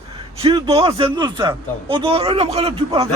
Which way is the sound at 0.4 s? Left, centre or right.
Centre.